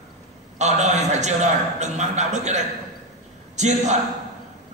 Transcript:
Ở đời phải chiều đời, đừng mang đạo đức ra đây. Chiến thuật.